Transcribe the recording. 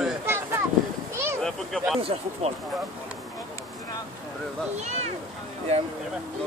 Det funkar bra. Fotboll. Igen.